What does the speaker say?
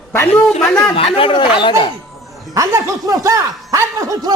తను మన ధనములు మాట్లాడరు అలాగా. అంగ శుశ్రూష, ఆత్మ శుశ్రూష.